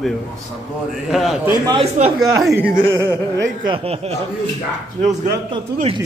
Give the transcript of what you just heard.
Nossa, adorei. Ah, tem mais pra cá ainda. Vem cá. E os gatos? Meus gatos tá tudo aqui.